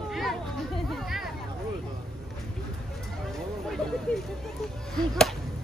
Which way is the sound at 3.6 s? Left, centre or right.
Centre.